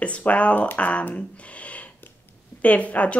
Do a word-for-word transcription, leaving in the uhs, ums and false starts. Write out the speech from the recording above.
As well. Um, Bev, uh,